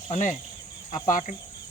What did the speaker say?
અને આ પાક